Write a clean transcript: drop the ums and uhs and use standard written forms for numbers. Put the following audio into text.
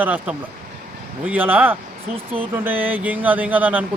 రాష్ట్రంలో. నువ్వు ఇలా చూస్తుంటే ఏం కాదు ఏం కాదు అని అనుకుంటున్నావు.